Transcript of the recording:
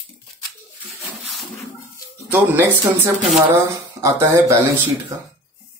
तो next concept हमारा आता है बैलेंस शीट का।